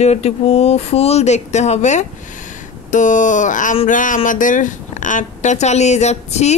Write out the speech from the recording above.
ভিডিওটি ফুল দেখতে হবে। তো আমরা আমাদের আর্টটা চালিয়ে যাচ্ছি।